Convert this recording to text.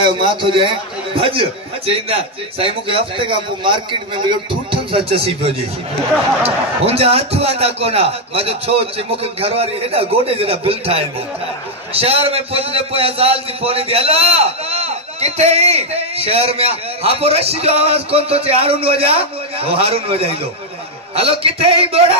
مان ٿو ڏيانء، ڀڄ. چئي نه سائين، مون کي هفتي کان پوء مارڪيٽ ۾ مليو، ٺوٺن سان چسي پيو ڏئي. هن جا هٿ واندا ڪونه. مان چيو ڇو؟ چي مون کي گهر واري هيڏا گوڏي جيڏا بل ٺاهي ڏنا. شهر ۾ پهچندي پويان زال جي فون ايندي، هلا ڪٿي آهين؟ شهر ۾ آ. ها پوء رش جو آواز ڪونه ٿو اچي، هارون وڄا. هو هارون وڄائيندو. هلو ڪٿي آهين ٻوڙا؟